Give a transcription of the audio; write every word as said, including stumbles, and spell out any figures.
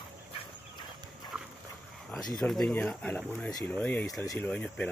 Así se ordeña a la mona de Siloé y ahí está el siloeño esperando.